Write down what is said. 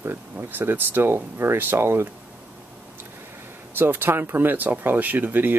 But like I said, it's still very solid. So if time permits, I'll probably shoot a video.